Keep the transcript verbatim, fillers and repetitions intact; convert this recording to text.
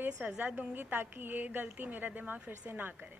ये सज़ा दूंगी ताकि ये गलती मेरा दिमाग फिर से ना करे।